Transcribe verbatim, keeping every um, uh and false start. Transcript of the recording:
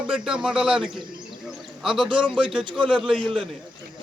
పెట్టిన మండలానికి అంత దూరం పోయి తెచ్చుకోలేరులే ఇల్లని.